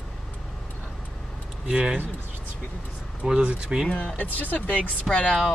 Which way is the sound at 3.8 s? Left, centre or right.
Left.